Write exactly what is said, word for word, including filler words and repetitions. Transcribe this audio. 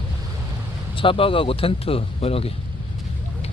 차박하고 텐트 뭐 이런 게.